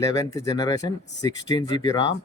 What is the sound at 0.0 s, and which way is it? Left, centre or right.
Speech, centre.